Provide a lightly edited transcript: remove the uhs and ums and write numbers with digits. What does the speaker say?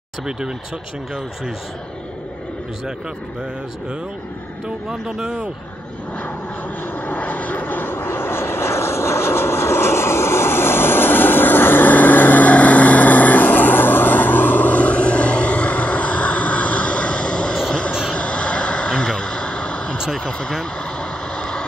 To be doing touch and go to his aircraft. There's Earl. Don't land on Earl. Touch and go. And take off again.